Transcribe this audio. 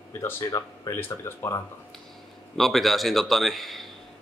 Mitäs siitä pelistä pitäisi parantaa? No pitää siinä niin,